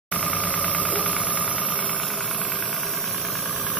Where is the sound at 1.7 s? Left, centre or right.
Left.